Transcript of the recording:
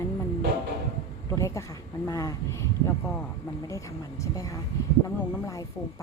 นั้นมัน ตัวเล็กอะค่ะ มันมาแล้วก็มันไม่ได้ทำมันใช่ไหมคะ น้ำลงน้ำลายฟูมป